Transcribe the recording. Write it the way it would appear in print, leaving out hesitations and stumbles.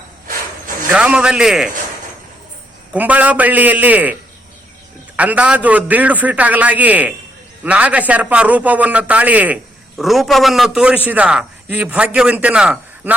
ಗ್ರಾಮದಲ್ಲಿ ಕುಂಬಳಬಳ್ಳಿಯಲ್ಲಿ ಅಂದಾಜು 1.5 ಫೀಟ್ ಅಗಲಾಗಿ ನಾಗಸರ್ಪ ರೂಪವನ್ನು ತಾಳಿ ರೂಪವನ್ನು ತೋರಿಸಿದ ಈ ಭಾಗ್ಯವಂತನ.